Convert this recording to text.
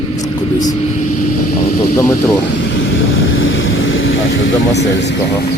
Кудись. А до метро. Аж до Масельського.